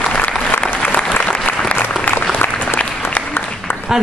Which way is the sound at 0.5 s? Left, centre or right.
Left.